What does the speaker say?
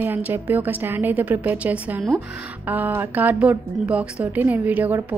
అని చెప్పి ఒక స్టాండ్ అయితే ప్రిపేర్ చేశాను. కార్డ్బోర్డ్ బాక్స్ తోటి నేను వీడియో కూడా.